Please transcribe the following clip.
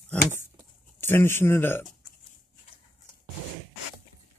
I'm finishing it up.